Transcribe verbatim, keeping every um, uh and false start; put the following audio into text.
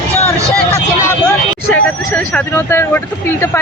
একাত্তর সালের স্বাধীনতার ওটা তো ফিলটা।